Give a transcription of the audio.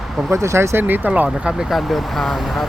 ผมก็จะใช้เส้นนี้ตลอดนะครับในการเดินทางนะครับ